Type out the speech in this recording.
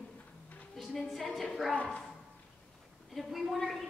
There's an incentive for us. And if we want to